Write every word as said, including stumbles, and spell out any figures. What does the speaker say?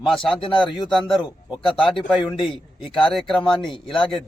మా శాంతినగర్ యూత్ అందరూ ఒక్క తాటిపై ఉండి ఈ కార్యక్రమాన్ని ఇలాగే.